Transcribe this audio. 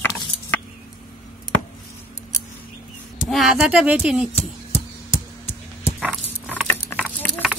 হ্যাঁ, আদাটা বেটে নিচ্ছি।